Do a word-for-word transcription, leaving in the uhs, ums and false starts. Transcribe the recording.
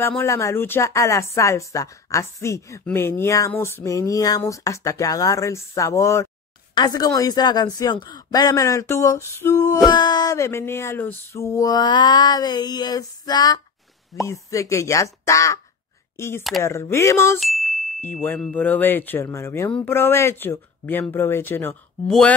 Llevamos la marucha a la salsa, así, meneamos, meneamos hasta que agarre el sabor. Así como dice la canción, báilame en el tubo suave, menéalo suave y esa dice que ya está. Y servimos. Y buen provecho, hermano, bien provecho, bien provecho, no. Buen